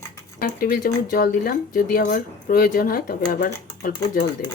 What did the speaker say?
1 table চামচ জল দিলাম, যদি আবার প্রয়োজন হয় তবে আবার অল্প জল দেব।